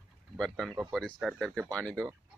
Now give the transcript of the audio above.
बर्तन को परिष्कार करके पानी दो।